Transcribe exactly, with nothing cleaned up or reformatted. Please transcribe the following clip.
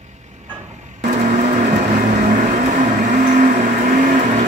(no speech)